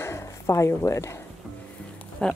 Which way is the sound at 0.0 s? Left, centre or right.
Left.